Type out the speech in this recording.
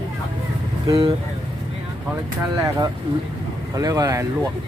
คือคอลเลกชันแรกก็เขาเรียกว่าอะไรลวก